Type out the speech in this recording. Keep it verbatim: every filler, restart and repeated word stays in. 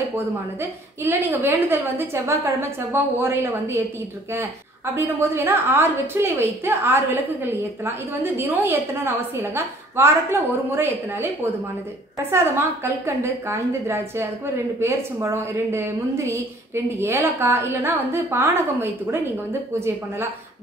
போதுமானது. இல்லை நீங்கள் வேண்டுதல் வந்து செவ்வாய்க்கிழமை செவ்வாய் ஓரையில் வந்து ஏற்றிக்கிட்டு இருக்கேன் அப்படின்னும் போது வேணா ஆறு வெற்றிலை வைத்து ஆறு விளக்குகள் ஏற்றலாம். இது வந்து தினம் ஏற்றணும்னு அவசியம் இல்லைங்க, வாரத்தில் ஒரு முறை ஏற்றினாலே போதுமானது. பிரசாதமாக கல்கண்டு, காய்ந்த திராட்சை, அதுக்கப்புறம் ரெண்டு பேரிச்சம்பழம், ரெண்டு முந்திரி, ரெண்டு ஏலக்காய், இல்லைன்னா வந்து பானகம் வைத்து கூட நீங்கள் வந்து பூஜை பண்ணலாம்.